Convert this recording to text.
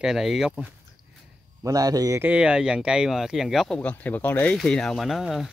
Cây này gốc. Bữa nay thì cái dàn cây mà cái dàn gốc của bà con thì bà con để ý khi nào mà nó.